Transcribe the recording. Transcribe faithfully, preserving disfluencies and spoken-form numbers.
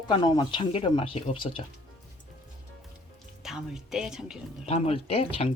볶아 놓으면 참기름 맛이 없어져. 담을 때 참기름 넣으라고. 담을 때 참.